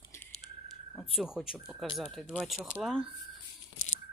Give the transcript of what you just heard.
Оцю хочу показати. Два чохла.